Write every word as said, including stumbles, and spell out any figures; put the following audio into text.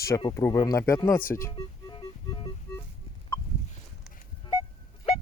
Ще попробуємо на п'ятнадцять.